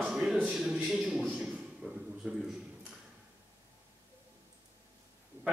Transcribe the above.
Jeden z 70 uczniów. Władyka Euzebiusz.